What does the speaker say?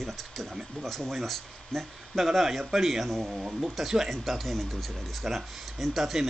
画作っちゃダメ。僕はそう思います。ね。だからやっぱり僕たちはエンターテインメントの世界ですから、エンターテインメント。